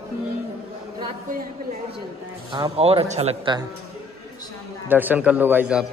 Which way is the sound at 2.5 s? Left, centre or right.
Right.